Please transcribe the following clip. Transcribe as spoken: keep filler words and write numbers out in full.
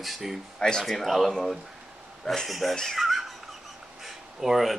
Dude. That's Ice cream a la mode. That's the best. Or a.